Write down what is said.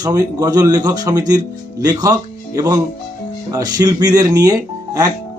গজল লেখক সমিতির লেখক এবং শিল্পীদের নিয়ে এক।